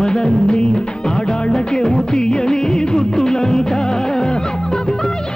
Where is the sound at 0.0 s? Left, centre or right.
Left.